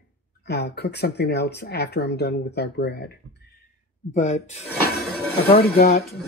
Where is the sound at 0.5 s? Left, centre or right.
Left.